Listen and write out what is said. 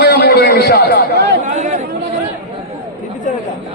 3 నిమిషాలు.